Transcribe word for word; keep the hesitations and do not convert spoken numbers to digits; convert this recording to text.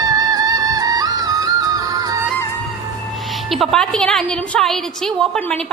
இப்போ பார்த்தீங்கன்னா அஞ்சு நிமிஷம் ஆயிடுச்சு. ஓப்பன் பண்ணி.